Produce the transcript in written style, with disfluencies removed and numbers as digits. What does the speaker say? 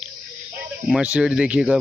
Mercedes देखिएगा।